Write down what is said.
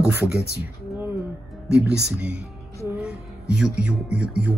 Go forget you. No. Babe, listen, eh. You.